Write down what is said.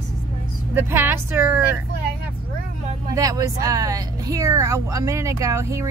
The pastor Thankfully, I have room on that was here a minute ago, he